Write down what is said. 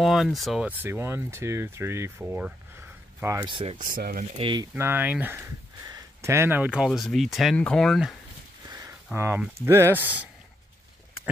So let's see, 1, 2, 3, 4, 5, 6, 7, 8, 9, 10. I would call this V10 corn. This